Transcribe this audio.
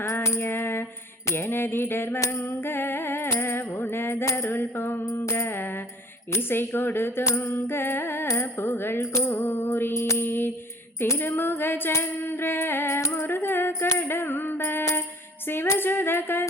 எனதிடர் மங்க உனதருள் பொங்க இசை கொடுதுங்க புகழ் கூறி திருமுக சந்திர முருக கடம்ப சிவசுத.